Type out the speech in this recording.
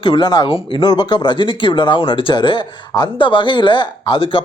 வில்லனாகவும் இன்னொரு பக்கம் ரஜினிக்கு வில்லனாகவும் நடித்தார். அந்த வகையில் அதுக்கப்புறம்.